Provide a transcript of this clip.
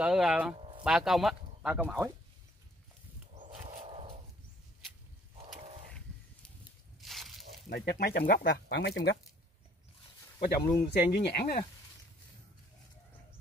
Cỡ 3 công á, 3 công ổi. Này chắc mấy trăm gốc ra, khoảng mấy trăm gốc. Có trồng luôn sen dưới nhãn nữa.